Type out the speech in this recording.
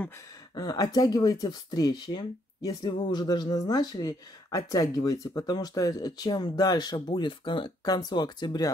Оттягивайте встречи. Если вы уже даже назначили, оттягивайте, потому что чем дальше будет к концу октября.